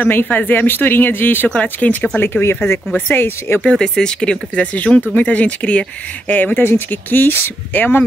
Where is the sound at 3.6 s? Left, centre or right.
Centre.